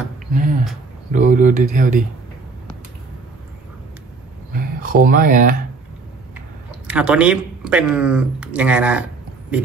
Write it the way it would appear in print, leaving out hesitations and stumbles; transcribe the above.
นี่ดู detail ดิ คมมากเลยนะ ตัวนี้เป็นยังไงนะ